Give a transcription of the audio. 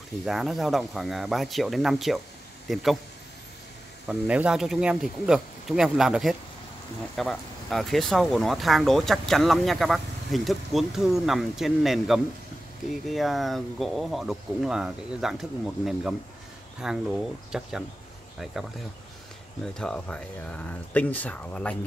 Thì giá nó dao động khoảng 3 triệu đến 5 triệu tiền công. Còn nếu giao cho chúng em thì cũng được, chúng em cũng làm được hết. Đấy, các bạn, ở phía sau của nó thang đố chắc chắn lắm nha các bác. Hình thức cuốn thư nằm trên nền gấm, cái gỗ họ đục cũng là cái dạng thức một nền gấm, thang đố chắc chắn. Đấy, các bác thấy không? Người thợ phải tinh xảo và lành.